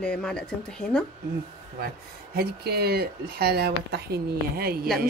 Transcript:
معلقتين طحينه. Voilà. هذيك الحلاوة الطحينيه هاي. لا.